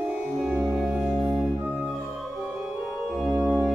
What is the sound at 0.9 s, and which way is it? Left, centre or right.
Music, centre.